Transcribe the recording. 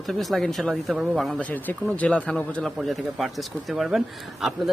Piece লাগে ইনশাল্লাহ দিতে পারবো। বাংলাদেশের যে কোনো জেলা, থানা, উপজেলা পর্যায় থেকে পারচেস করতে পারবেন। আপনাদের।